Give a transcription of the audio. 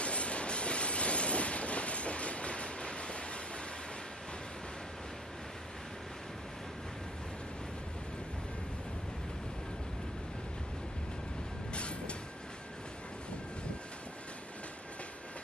(no speech)